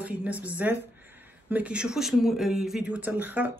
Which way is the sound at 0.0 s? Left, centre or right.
Centre.